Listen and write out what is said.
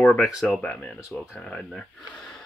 Orb XL Batman as well, kind of hiding there.